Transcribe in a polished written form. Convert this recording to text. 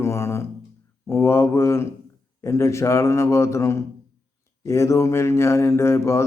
Moab എന്റെ ക്ഷാളനപാത്രം, ഏദോമിൽ ഞാൻ എന്റെ